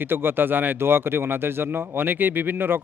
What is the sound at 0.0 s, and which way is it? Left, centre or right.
Speech, right.